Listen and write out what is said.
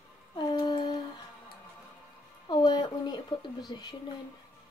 Oh wait, we need to put the position in.